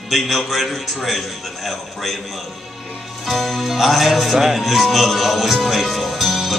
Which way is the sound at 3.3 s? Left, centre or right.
Centre.